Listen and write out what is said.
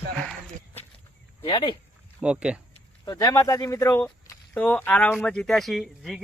Ready? Okay. તો જય માતાજી મિત્રો, તો આ રાઉન્ડમાં જીત્યા છીએ.